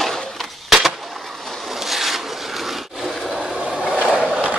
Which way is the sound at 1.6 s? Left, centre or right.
Centre.